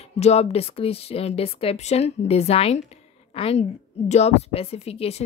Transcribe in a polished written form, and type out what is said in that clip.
Job description, design and job specification.